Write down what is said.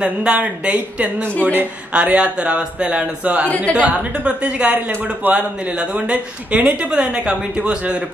എന്താണ് ഡേറ്റ് എന്നും കൂടി അറിയാത്തൊരവസ്ഥയിലാണ്. സോ അറിഞ്ഞിട്ട് പ്രത്യേകിച്ച് കാര്യമില്ല, അങ്ങോട്ട് പോകാനൊന്നുമില്ലല്ലോ. അതുകൊണ്ട് എണീറ്റപ്പോ തന്നെ കമ്മ്യൂണിറ്റി പോസ്റ്റ് ഒരു